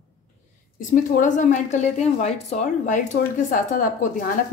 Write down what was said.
इसमें थोड़ा सा हम ऐड कर लेते हैं white salt. White salt के साथ साथ आपको ध्यान रखना।